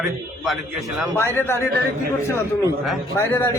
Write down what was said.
বাড়িতে গেছিলাম। বাইরে দাঁড়িয়ে দাঁড়িয়ে কি করছিল তুমি? হ্যাঁ? বাইরে দাঁড়িয়ে।